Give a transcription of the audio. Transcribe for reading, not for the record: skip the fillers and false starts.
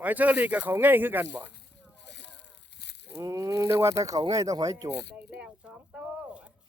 หอยเชอรี่กับเขาง่ายคือกันบ่ นึกว่าถ้าเขาง่ายต้องหอยจูบ ได้แล้วสองโต้